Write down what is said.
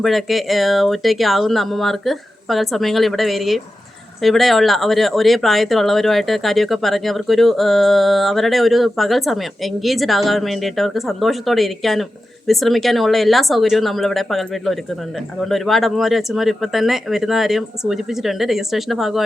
മ്പോഴൊക്കെ ഒറ്റയ്ക്കാവുന്ന അമ്മമാർക്ക് പകൽ സമയങ്ങളിൽ ഇവിടെ വരികയും ഇവിടെയുള്ള അവർ ഒരേ പ്രായത്തിലുള്ളവരുമായിട്ട് കാര്യമൊക്കെ പറഞ്ഞ് അവർക്കൊരു അവരുടെ ഒരു പകൽ സമയം എൻഗേജ്ഡ് ആകാൻ വേണ്ടിയിട്ട് അവർക്ക് സന്തോഷത്തോടെ ഇരിക്കാനും വിശ്രമിക്കാനുമുള്ള എല്ലാ സൗകര്യവും നമ്മളിവിടെ പകൽ വീട്ടിൽ ഒരുക്കുന്നുണ്ട്. അതുകൊണ്ട് ഒരുപാട് അമ്മമാരും അച്ഛന്മാരും ഇപ്പം തന്നെ വരുന്ന കാര്യം സൂചിപ്പിച്ചിട്ടുണ്ട്. രജിസ്ട്രേഷന്റെ ഭാഗമായി.